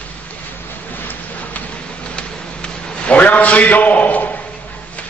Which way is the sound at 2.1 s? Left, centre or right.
Left.